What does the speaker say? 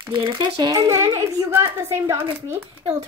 Little fishes. And then if you got the same dog as me, it'll